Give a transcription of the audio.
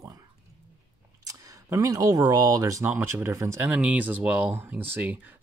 One. But I mean, overall, there's not much of a difference. And the knees as well, you can see.